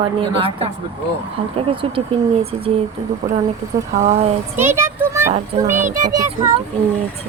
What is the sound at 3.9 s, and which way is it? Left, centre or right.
Speech, right.